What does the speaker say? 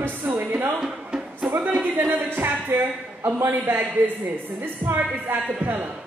Pursuing, you know? So we're going to give you another chapter of Moneybag Business. And this part is a cappella.